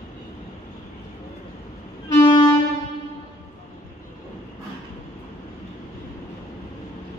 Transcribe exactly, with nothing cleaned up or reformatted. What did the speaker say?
(no speech)